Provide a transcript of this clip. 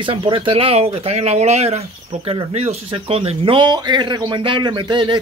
Por este lado, que están en la voladera, porque en los nidos sí se esconden. No es recomendable meter